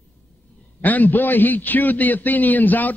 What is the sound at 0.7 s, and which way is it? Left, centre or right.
A man's voice, left.